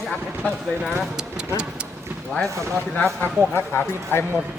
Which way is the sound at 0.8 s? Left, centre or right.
Centre.